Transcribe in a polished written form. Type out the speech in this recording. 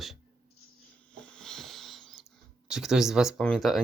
Czy ktoś z Was pamięta?